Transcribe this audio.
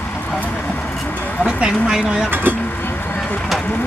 เอาไปแต่งใหม่หน่อยละ